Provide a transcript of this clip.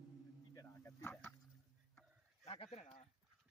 கத்திட்டடா, கத்திட்டேன். நான் கத்துறேனா?